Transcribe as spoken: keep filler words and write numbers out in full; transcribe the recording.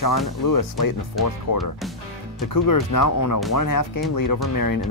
Sean Lewis late in the fourth quarter. The Cougars now own a one and a half game lead over Marion in